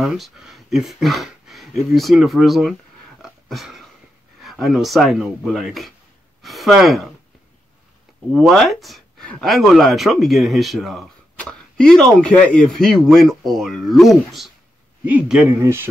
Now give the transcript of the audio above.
If you've seen the first one, I know, side note, but like, fam, what? I ain't gonna lie, Trump be getting his shit off. He don't care if he win or lose. He getting his shit.